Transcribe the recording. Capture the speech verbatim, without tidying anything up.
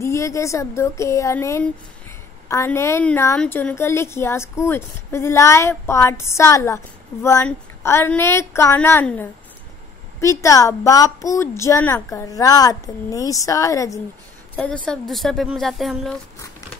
दिए गए शब्दों के अनेक अनेक नाम चुनकर लिखिए। स्कूल विद्यालय पाठशाला, वन अरण्य कानन, पिता बापू जनक, रात निशा रजनी। चलिए तो सब दूसरा पेज में जाते हैं हम लोग।